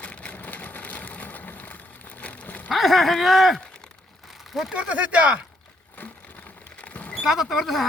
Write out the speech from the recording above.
হ্যাঁ হ্যাঁ হ্যাঁ রে করতেছে যা কাদা তো করতেছে।